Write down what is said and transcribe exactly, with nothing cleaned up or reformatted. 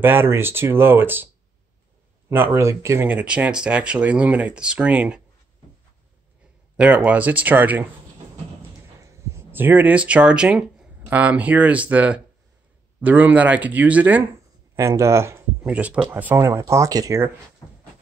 Battery is too low. It's not really giving it a chance to actually illuminate the screen. There it was. It's charging. So here it is charging. Um, here is the, the room that I could use it in. And uh, let me just put my phone in my pocket here.